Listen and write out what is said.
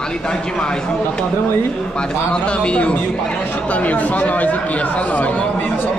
Qualidade demais, viu? Tá padrão aí? Padrão nota 1000. Nota 1000, só nós aqui, é só nós. Só nós mesmo, só.